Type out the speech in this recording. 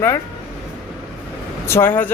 আপনার 6000।